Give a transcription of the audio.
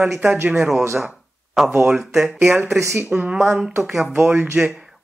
Generosa, a volte, è altresì un manto che avvolge.